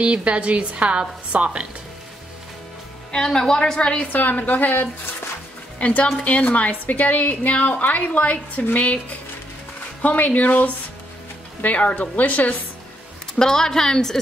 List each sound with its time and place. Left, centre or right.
0.0 s a woman's voice: right
3.1 s a woman's voice: centre
4.1 s a woman's voice: left
5.8 s a woman's voice: left
10.0 s a woman's voice: left
13.4 s a woman's voice: centre